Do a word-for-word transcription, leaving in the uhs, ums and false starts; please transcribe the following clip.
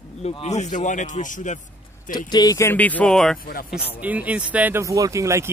Look, This is the one that we should have taken, taken before. For half an hour. In, instead of walking like.